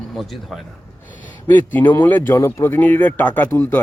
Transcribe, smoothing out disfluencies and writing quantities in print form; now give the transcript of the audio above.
মসজিদ হয় না। তৃণমূলের জনপ্রতিনিধিদের টাকা তুলতে হয়।